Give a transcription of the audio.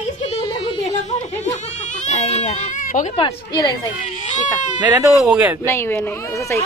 इसके दूल्हे को देना पड़ेगा। हो गए 5, ये रहेगा सही दिखा। नहीं रहने दो, हो गया। नहीं हुए, नहीं उसे सही।